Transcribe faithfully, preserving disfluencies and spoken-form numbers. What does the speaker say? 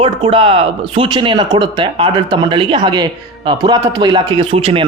ಕೂಡ ಸೂಚನೆಯನ್ನು ಕೊಡುತ್ತೆ ಆಡಳಿತ ಮಂಡಳಿಗೆ, ಹಾಗೆ ಆ, ಪುರಾತತ್ವ ಇಲಾಖೆಗೆ ಸೂಚನೆಯನ್ನು.